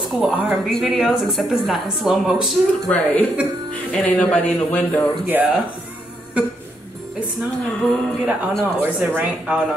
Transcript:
School R&B videos, except it's not in slow motion. Right. And ain't nobody in the window. Yeah. It's snowing, boo. Get out. Oh no, or is it rain? Oh no,